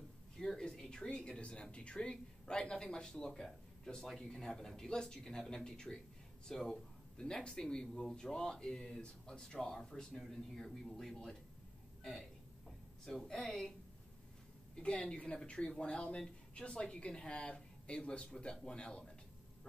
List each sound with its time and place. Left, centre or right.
0.4 s a sound: centre
1.0 s a man's voice: centre
12.6 s a woman's voice: centre
14.8 s speech: centre